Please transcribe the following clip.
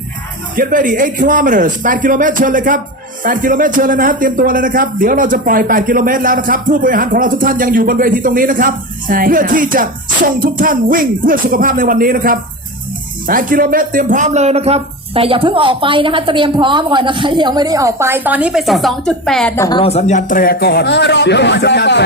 Get ready 8 kilometers 8 กิโลเมตรเชิญเลยครับ 8 กิโลเมตรเชิญเลยนะครับ เตรียมตัวเลยนะครับ เดี๋ยวเราจะปล่อย 8 กิโลเมตรแล้วนะครับ ผู้บริหารของเราทุกท่านยังอยู่บนเวทีตรงนี้นะครับ ใช่ค่ะ เพื่อที่จะส่งทุกท่านวิ่งเพื่อสุขภาพในวันนี้นะครับ 8 กิโลเมตรเตรียมพร้อมเลยนะครับ แต่อย่าเพิ่งออกไปนะคะ เตรียมพร้อมก่อนนะคะ ยังไม่ได้ออกไป ตอนนี้เป็น 12.8 ต้อง นะคะ รอสัญญาณแตรก่อน เออรอ เดี๋ยวรอสัญญาณแตร